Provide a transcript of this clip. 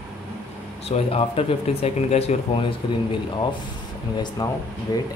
So after 15 seconds guys, your phone screen will off, and guys now wait.